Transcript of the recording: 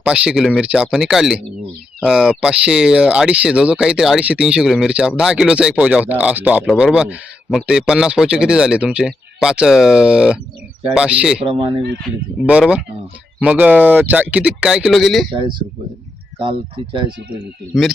500 kilo मिरची आपण काढली. हो. 500, 250, जवळजवळ काहीतरी 250-300 किलो मिरची, 10 किलोचा एक पाऊच असतो आपला, बरोबर? हो. मग ते 50 पावचे किती झाले तुमचे? पाच 40 500. प्रमाणे विकली ती. बरोबर. हा. मग किती काय किलो गेली? 40 रुपये. काल ती 40 रुपये विकली. मिरची.